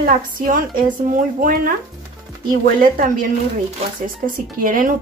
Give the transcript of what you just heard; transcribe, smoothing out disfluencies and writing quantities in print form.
La acción es muy buena y huele también muy rico, así es que si quieren